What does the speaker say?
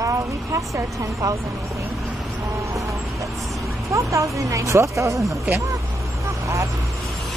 We passed our 10,000, I think. That's 12,900. 12,000, okay. Not bad.